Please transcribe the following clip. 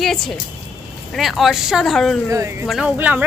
দিয়েছে, মানে অসাধারণ লুক, মানে ওগুলো আমরা।